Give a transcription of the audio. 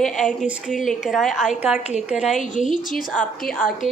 And screen लेकर आए, I card लेकर आए। यही चीज़ आपके आगे।